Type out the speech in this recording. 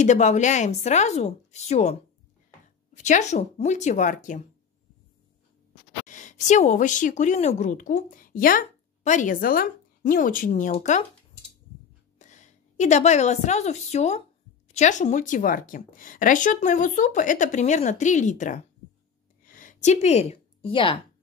И добавляем сразу все в чашу мультиварки. Все овощи и куриную грудку я порезала не очень мелко и добавила сразу все в чашу мультиварки. Расчет моего супа это примерно 3 литра. Теперь я